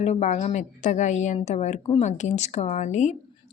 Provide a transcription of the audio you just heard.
బాగా మెత్తగా అయ్యేంత వరకు మగ్గించుకోవాలి.